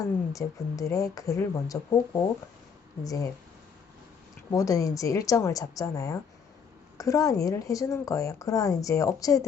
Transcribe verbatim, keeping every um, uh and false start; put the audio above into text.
이제 분들의 글을 먼저 보고 이제 모든 이제 일정을 잡잖아요. 그러한 일을 해주는 거예요. 그러한 이제 업체들.